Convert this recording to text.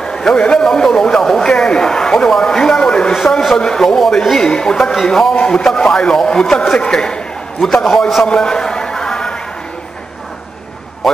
有人一諗到老就好驚，我就話點解我哋唔相信老，我哋依然活得健康、活得快樂、活得積極、活得開心呢？我。